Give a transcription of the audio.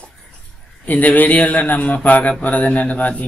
இந்த வீடியோவில் நம்ம பார்க்க போகிறது என்னென்னு பார்த்தீங்கன்னா,